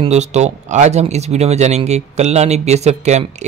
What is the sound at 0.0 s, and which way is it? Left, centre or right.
Speech, right.